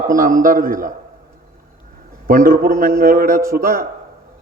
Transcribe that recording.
आपण आमदार दिला. पंढरपूर मंगळवेढ्यात सुद्धा.